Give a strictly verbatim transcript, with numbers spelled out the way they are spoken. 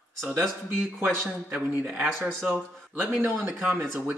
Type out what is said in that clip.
So that's to be a question that we need to ask ourselves. Let me know in the comments of what